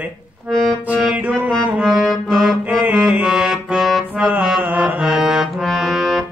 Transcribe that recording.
छेड़ूं तो एक साज हूँ।